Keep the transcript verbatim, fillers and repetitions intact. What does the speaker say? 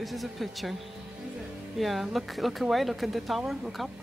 This is a picture. Is it? Yeah, look look away, look at the tower, look up.